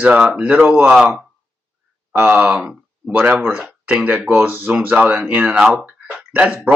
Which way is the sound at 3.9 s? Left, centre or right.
Right.